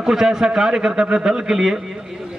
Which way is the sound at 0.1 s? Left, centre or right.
Centre.